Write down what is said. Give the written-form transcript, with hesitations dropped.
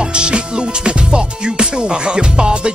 Sheek Louch will fuck you too. Your father.